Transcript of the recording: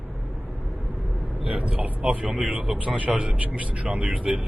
Evet, Afyon'da %90'a şarj edip çıkmıştık. Şu anda %50.